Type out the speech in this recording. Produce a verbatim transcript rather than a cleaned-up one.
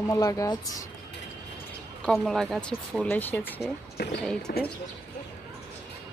কমলা গাছ, কমলা গাছে ফুল এসেছে, এই যে।